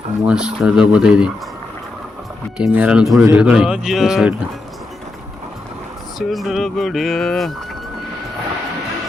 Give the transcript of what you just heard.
मस्त दबत आहे ते. कॅमेराला थोडे ढेकळे त्या साईडला.